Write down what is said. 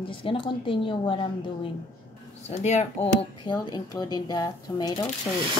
I'm just gonna continue what I'm doing. So they are all peeled, including the tomato. So it's